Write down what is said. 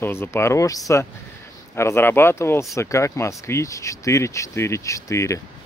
Запорожца разрабатывался как «Москвич 444».